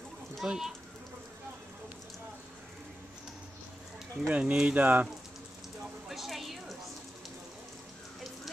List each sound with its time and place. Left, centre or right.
0.4 s speech: centre
4.3 s speech: right
6.0 s a sound: centre